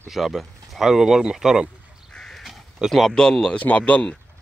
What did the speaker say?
وشعبها في حاله، راجل محترم. اسمه عبد الله، اسمه عبد الله.